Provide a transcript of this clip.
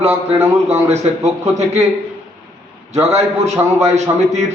Block Trinamool কংগ্রেসের পক্ষ থেকে জগাইপুর সমবায় সমিতির।